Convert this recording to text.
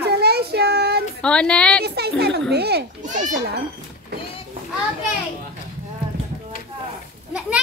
Congratulations! Oh, next. Isa-isa lang, be. Isa-isa lang. Okay.